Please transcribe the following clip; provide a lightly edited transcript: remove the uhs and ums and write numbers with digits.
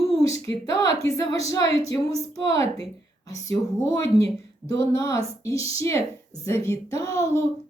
Подушки, так, і заважають йому спати. А сьогодні до нас іще завітало.